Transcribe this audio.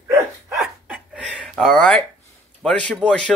All right? But it's your boy.